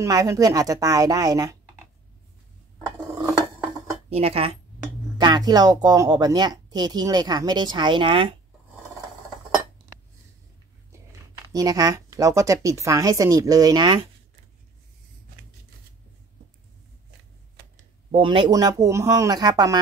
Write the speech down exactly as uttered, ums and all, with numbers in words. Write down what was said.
ไม้เพื่อนๆอาจจะตายได้นะ นี่นะคะ กากที่เรากรองออกแบบเนี้ยเททิ้งเลยค่ะไม่ได้ใช้นะ นี่นะคะเราก็จะปิดฝาให้สนิทเลยนะ บ่มในอุณหภูมิห้องนะคะประมาณ